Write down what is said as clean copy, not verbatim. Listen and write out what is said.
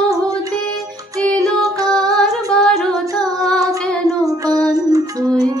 হতে এলো কার বারতা, কেন পান্থ?